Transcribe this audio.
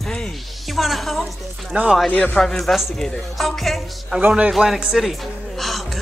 Hey. You want a hoe? No, I need a private investigator. Okay. I'm going to Atlantic City. Oh, good.